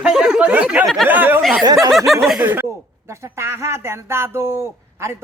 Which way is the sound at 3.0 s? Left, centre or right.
Right.